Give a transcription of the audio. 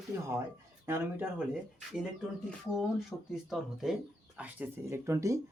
হয় ন্যানোমিটার হলে ইলেকট্রনটি কোন শক্তি স্তর হতে আসতেছে? ইলেকট্রনটি।